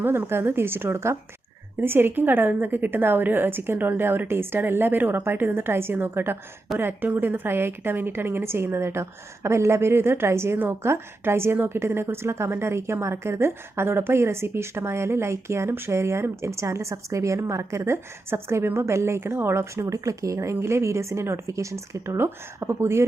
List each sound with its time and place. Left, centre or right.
0.0 s a woman's voice: right
22.2 s a woman's voice: right